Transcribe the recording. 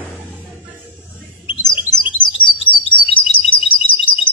(no speech)